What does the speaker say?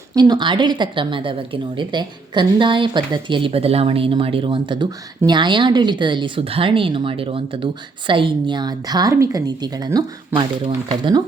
ಇನ್ನು ಆಡಳಿತ ಕ್ರಮದ ಬಗ್ಗೆ ನೋಡಿದರೆ, ಕಂದಾಯ ಪದ್ಧತಿಯಲ್ಲಿ ಬದಲಾವಣೆಯನ್ನು ಮಾಡಿರುವಂಥದ್ದು, ನ್ಯಾಯಾಡಳಿತದಲ್ಲಿ ಸುಧಾರಣೆಯನ್ನು ಮಾಡಿರುವಂಥದ್ದು, ಸೈನ್ಯ, ಧಾರ್ಮಿಕ ನೀತಿಗಳನ್ನು ಮಾಡಿರುವಂಥದ್ದನ್ನು.